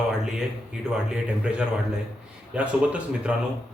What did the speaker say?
वाढली आहे, हीट वाढली आहे, टेम्परेचर वाढलं आहे. यासोबतच मित्रांनो.